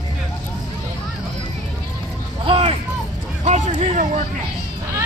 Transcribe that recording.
Hi! How's your heater working?